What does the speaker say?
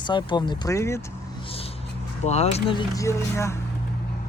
Повний привід, багажне відділення.